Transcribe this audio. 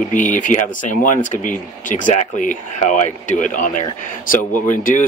Would be, if you have the same one, it's going to be exactly how I do it on there. So what we're going to do